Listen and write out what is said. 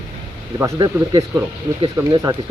যে বাসুদেব, তুমি কেস করো, তুমি কেস করো, স্যার কিছু।